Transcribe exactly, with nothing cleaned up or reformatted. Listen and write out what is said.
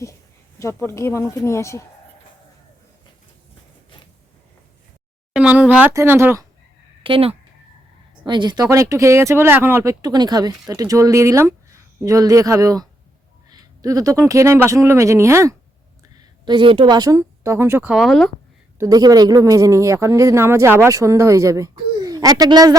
ঝটপট গিয়ে মানুকে নিয়ে আসি। মানুর ভাত না ধরো, খেয়ে নাও। ওই যে তখন একটু খেয়ে গেছে বলে এখন অল্প একটুখানি খাবে, তো একটু ঝোল দিয়ে দিলাম, ঝোল দিয়ে খাবে ও। তুই তো তখন খেয়ে না, আমি বাসনগুলো মেজে নিই। হ্যাঁ, তো এই যে এটো বাসন তখন সব খাওয়া হলো, তো দেখি এবার এগুলো মেজে নিই। এখন যদি না মাজে আবার সন্ধ্যা হয়ে যাবে। একটা গ্লাস।